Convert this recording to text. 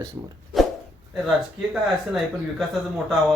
समोर. नाही, राजकीय काय असं नाही, पण विकासाचं मोठा आव्हान.